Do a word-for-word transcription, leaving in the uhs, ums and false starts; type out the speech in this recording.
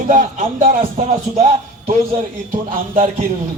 सुद्धा आमदार असताना सुद्धा तो जर इथून आमदारकी.